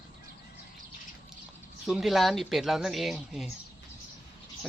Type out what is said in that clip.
ซุ้มที่ร้านอีเป็ดเรานั่นเองนี่